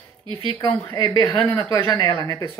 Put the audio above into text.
E ficam berrando na tua janela, né, pessoal?